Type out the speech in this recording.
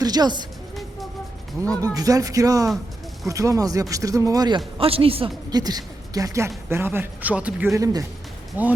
Yapıştıracağız. Evet baba. Vallahi bu güzel fikir ha. Kurtulamaz, yapıştırdım mı var ya. Aç Nisa, getir. Gel gel beraber şu atı bir görelim de. Aa.